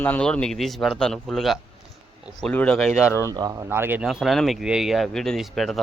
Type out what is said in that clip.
అన్నది కూడా మీకు తీసి పెడతాను ఫుల్గా. ఫుల్ వీడియో ఒక 5, 6, 2, 4, 5 నిమిషాలైనా మీకు వీడియో తీసి పెడతాను.